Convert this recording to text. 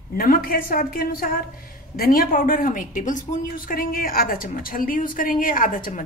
नमक है स्वाद के अनुसार, धनिया पाउडर हम 1 टेबलस्पून यूज करेंगे, आधा चम्मच हल्दी यूज करेंगे, आधा चम्मच।